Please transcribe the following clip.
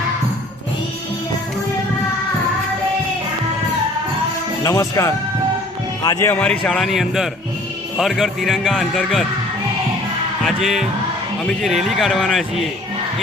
નમસ્કાર. આજે અમારી શાળાની અંદર હર ઘર તિરંગા અંતર્ગત આજે અમે જે રેલી કાઢવાના છીએ.